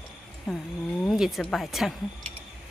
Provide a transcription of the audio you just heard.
เย็นสบายจัง